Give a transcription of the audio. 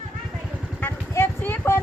อัน FC เพิ่น